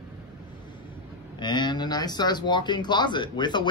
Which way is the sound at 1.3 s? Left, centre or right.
Centre.